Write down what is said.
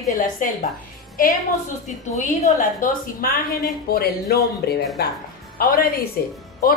De la selva. Hemos sustituido las dos imágenes por el nombre, ¿verdad? Ahora dice,